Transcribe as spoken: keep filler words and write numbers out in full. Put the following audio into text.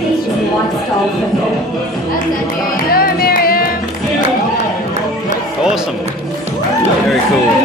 Is a lifestyle for her. Go, Miriam. Awesome. Very cool.